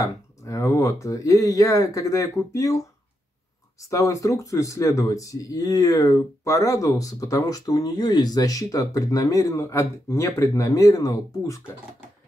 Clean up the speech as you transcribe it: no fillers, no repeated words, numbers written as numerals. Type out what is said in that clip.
Вот. И я, когда я купил, стал инструкцию исследовать и порадовался, потому что у нее есть защита от непреднамеренного пуска.